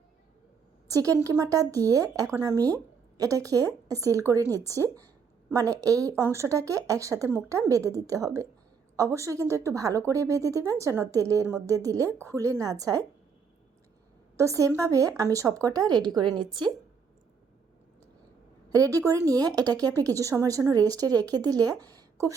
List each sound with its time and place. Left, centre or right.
0.9 s speech: centre
14.3 s speech: centre
18.7 s speech: centre